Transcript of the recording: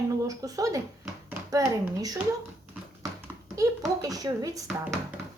Ложку соди перемішую і поки що відставлю.